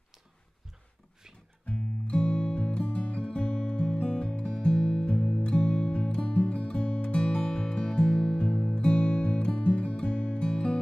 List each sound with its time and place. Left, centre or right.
1.7 s music: left